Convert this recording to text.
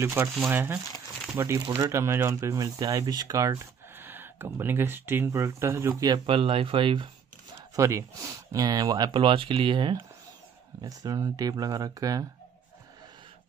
फ्लिपकार्ट से मंगाया है, बट ये प्रोडक्ट अमेजोन पे भी मिलते हैं। आईबिश कार्ट कंपनी का स्क्रीन प्रोडक्ट है जो कि Apple i5 sorry वो एप्पल वॉच के लिए है। इसमें टेप लगा रखा है।